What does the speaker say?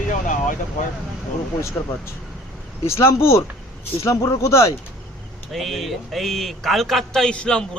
পুরো পরিষ্কার পাচ্ছে। ইসলামপুর, ইসলামপুরের কোথায়? এই কালকাতা ইসলামপুর।